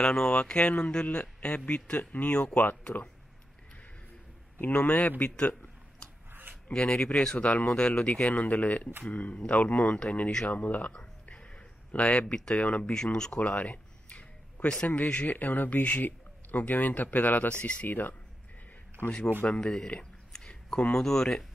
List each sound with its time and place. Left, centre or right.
0.0 s a man's voice: centre; by 2.8 s left
2.8 s speech: left
4.6 s a man's voice: left
6.7 s speech: centre
8.1 s a man's voice: left
11.0 s a sound: left
12.4 s speech: centre
13.4 s speech: left
17.8 s a man's voice: left
19.4 s speech: left
20.3 s a sound: centre
20.9 s speech: centre